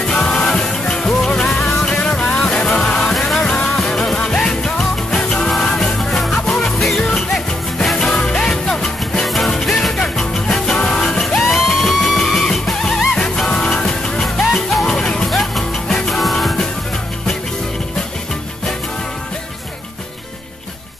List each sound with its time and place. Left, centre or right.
0.0 s music: centre
3.4 s music: centre
11.4 s music: centre
12.2 s music: centre
14.2 s music: centre
15.2 s music: centre